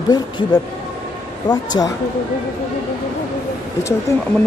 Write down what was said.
Pergi, Beb. Raja. Ya, coba tengok menu.